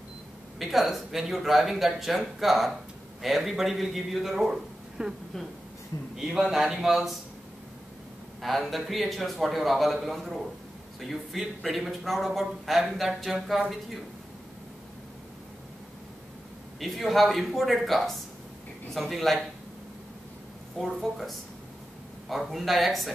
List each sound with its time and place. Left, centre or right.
0.6 s a man's voice: centre
6.1 s a man's voice: centre
8.4 s a man's voice: centre
16.8 s a man's voice: centre
20.7 s a man's voice: centre